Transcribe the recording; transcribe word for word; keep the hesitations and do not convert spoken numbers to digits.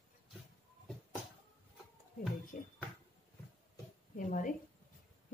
ये देखिए, ये हमारी।